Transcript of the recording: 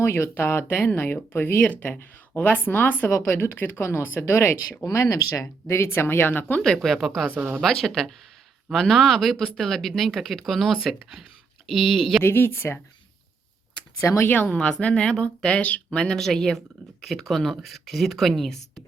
Та денною, повірте, у вас масово пойдуть квітконоси. До речі, у мене вже, дивіться, моя анаконда, яку я показувала, бачите, вона випустила бідненька квітконосик. І дивіться, це моє алмазне небо теж, у мене вже є квітконіс.